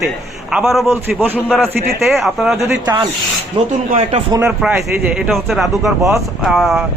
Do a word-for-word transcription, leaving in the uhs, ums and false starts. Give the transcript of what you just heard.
আবারও বলছি, বসুন্ধরা সিটিতে আপনারা যদি চান নতুন কয়েকটা ফোনের প্রাইস, এই যে এটা হচ্ছে রাদুকার বস।